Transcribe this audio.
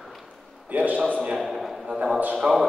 Pierwsza wzmianka na temat szkoły.